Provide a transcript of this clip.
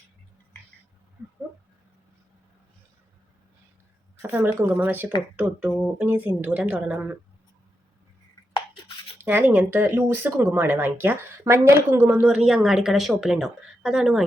അപ്പോൾ നമ്മൾ കുങ്കുമം വെച്ച് പൊട്ടിട്ടു. ഇനി സിന്ദൂരം തൊടണം. ഞാൻ ഇങ്ങനത്തെ ലൂസ് കുങ്കുമമാണ് വാങ്ങിക്കുക. മഞ്ഞൾ കുങ്കുമം എന്ന് പറഞ്ഞാൽ ഈ അങ്ങാടിക്കട ഷോപ്പിലുണ്ടാവും, അതാണ്.